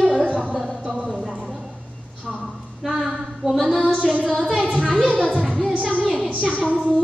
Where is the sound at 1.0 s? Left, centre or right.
Centre.